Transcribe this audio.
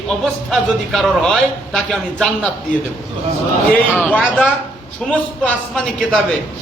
অবস্থা যদি কারোর হয় তাকে আমি জান্নাত দিয়ে দেব। এই ওয়াদা সমস্ত আসমানি কেতাবে।